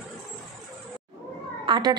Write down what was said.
আটাটা।